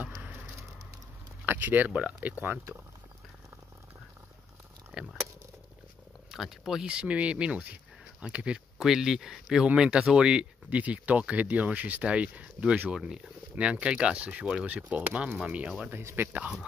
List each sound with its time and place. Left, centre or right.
0.2 s a sound: right
1.9 s speech: centre
4.9 s speech: centre
6.3 s speech: centre
15.9 s speech: right